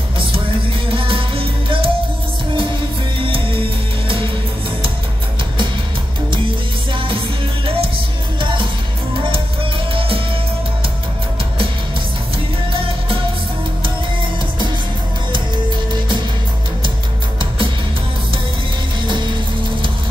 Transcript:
I swear you haven't noticed me for years. Will this isolation last forever? 'Cause I feel like most of me is disappeared. And I'm fading.